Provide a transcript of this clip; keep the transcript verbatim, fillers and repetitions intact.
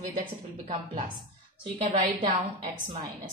With x it will become plus. So you can write down x minus.